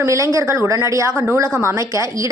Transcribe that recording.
இளைஞர்கள் உடனடியாக நூலகம் அமைக்க.